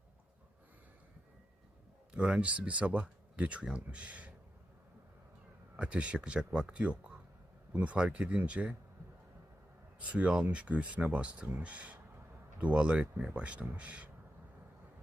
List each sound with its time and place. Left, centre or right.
2.1 s speech: centre
5.7 s speech: centre
10.0 s speech: right